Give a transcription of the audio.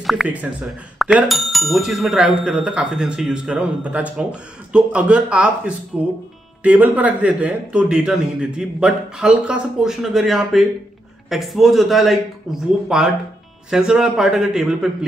इसके fake sensor है। तो यार वो चीज़ मैं ट्राई आउट कर रहा था, काफी दिन से यूज कर रहा हूँ, बता चुका हूँ। तो अगर आप इसको टेबल पर रख देते हैं तो डेटा नहीं देती, बट हल्का सा पोर्शन अगर यहाँ पे एक्सपोज होता है, लाइक वो पार्ट सेंसर वाला पार्ट अगर टेबल पे।